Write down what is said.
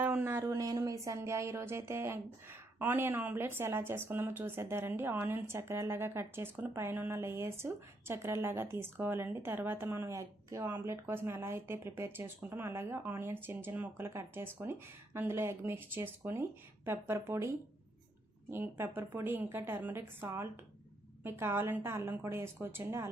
ఎలా ఉన్నారు? నేను మీ సంధ్య. ఈరోజైతే ఆనియన్ ఆమ్లెట్స్ ఎలా చేసుకుందామో చూసేద్దారండి. ఆనియన్స్ చక్రాల్లాగా కట్ చేసుకుని పైన ఉన్న లేయర్స్ చక్రాల్లాగా తీసుకోవాలండి. తర్వాత మనం ఎగ్ ఆమ్లెట్ కోసం ఎలా అయితే ప్రిపేర్ చేసుకుంటామో అలాగే ఆనియన్స్ చిన్న చిన్న ముక్కలు కట్ చేసుకొని అందులో ఎగ్ మిక్స్ చేసుకొని పెప్పర్ పొడి ఇంకా టర్మరిక్, సాల్ట్, మీకు కావాలంటే అల్లం కూడా వేసుకోవచ్చండి.